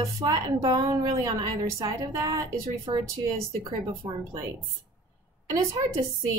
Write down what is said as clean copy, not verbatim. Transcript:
The flattened bone really on either side of that is referred to as the cribriform plates. And it's hard to see.